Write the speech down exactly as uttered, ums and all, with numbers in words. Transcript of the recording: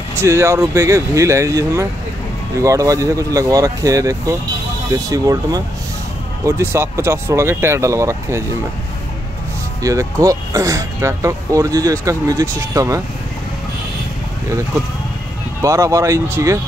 पच्चीस हज़ार रुपये के व्हील है जिसमें जुगाड़बाजी से कुछ लगवा रखे हैं, देखो देसी बोल्ट में। और जी सात पचास सोलह के टायर डलवा रखे हैं जी में। ये देखो ट्रैक्टर। और जी जो इसका म्यूजिक सिस्टम है, ये देखो बारह बारह इंची के।